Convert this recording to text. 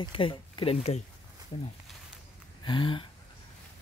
Cái định kỳ cái này. Đó.